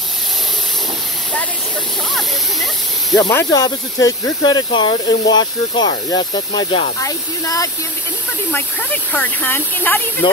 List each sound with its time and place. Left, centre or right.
2.1 s speech: centre
3.4 s speech: left
9.1 s speech: left